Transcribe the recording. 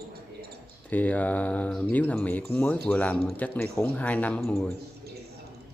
Thì miếu là mẹ cũng mới vừa làm chắc này khoảng 2 năm đó mọi người.